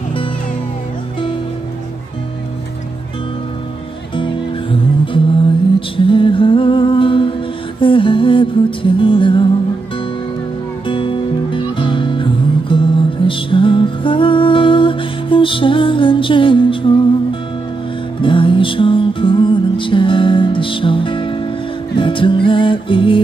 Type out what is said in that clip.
如果雨之后，泪还不停留，如果悲伤后眼神更执着，那一双不能牵的手，那疼爱。